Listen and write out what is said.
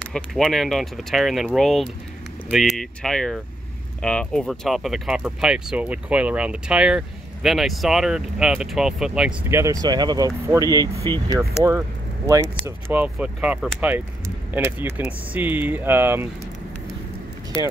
Hooked one end onto the tire and then rolled the tire over top of the copper pipe so it would coil around the tire. Then I soldered the 12-foot lengths together, so I have about 48 feet here, 4 lengths of 12-foot copper pipe. And if you can see, can't